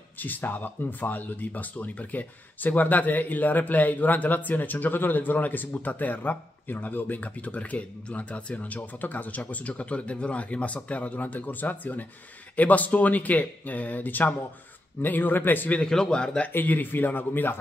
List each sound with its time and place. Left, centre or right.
0.2 s speech: left
15.9 s speech: centre
16.5 s speech: left